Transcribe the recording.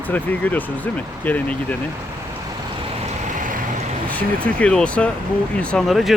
Trafiği görüyorsunuz, değil mi? Geleni gideni. Şimdi Türkiye'de olsa bu insanlara ceza.